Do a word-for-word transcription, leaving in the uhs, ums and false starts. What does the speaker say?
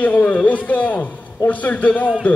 Au score, on se le demande.